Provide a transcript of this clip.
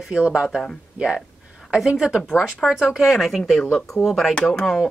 Feel about them yet. I think that the brush part's okay, and I think they look cool, but I don't know.